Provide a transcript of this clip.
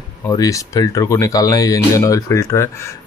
और इस फिल्टर को निकालना है। ये engine oil filter है।